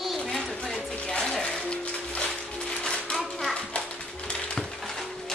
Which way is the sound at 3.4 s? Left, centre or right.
Centre.